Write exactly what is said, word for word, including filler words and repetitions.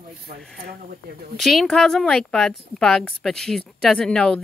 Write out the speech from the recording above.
Lake bugs. I don't know what they're really. Jean calls them lake bugs, bugs, but she doesn't know.